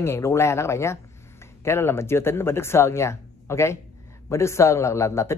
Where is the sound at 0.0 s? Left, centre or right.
Centre.